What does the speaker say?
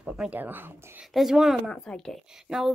Got my dinner. There's one on that side too. Now.